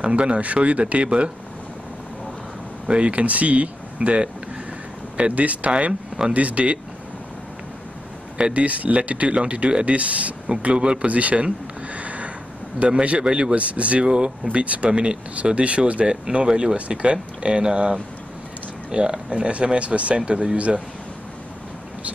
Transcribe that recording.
I'm gonna show you the table where you can see that at this time, on this date, at this latitude, longitude, at this global position, the measured value was 0 beats per minute. So this shows that no value was taken, and an SMS was sent to the user.